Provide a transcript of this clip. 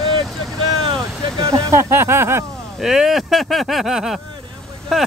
Hey, check it out! Check out Amway. Yeah.